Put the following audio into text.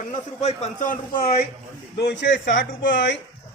50 रुपये, 55 रुपये, 260 रुपये.